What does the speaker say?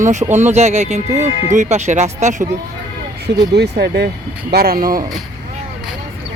অন্য জায়গায় কিন্তু দুই পাশে রাস্তা, শুধু শুধু দুই সাইডে বাড়ানো।